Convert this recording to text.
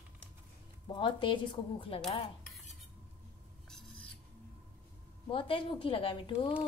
बहुत तेज इसको भूख लगा है, बहुत तेज भूखी लगा है मिठू।